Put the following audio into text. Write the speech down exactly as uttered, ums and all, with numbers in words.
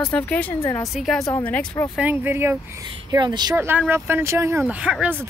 Notifications, and I'll see you guys all in the next rail fanning video here on the Shortline Railfanning channel, here on the Hot Rails of